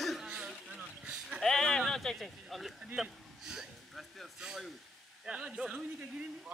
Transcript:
No, check, check. Ya, lagi seru ini kayak gini nih.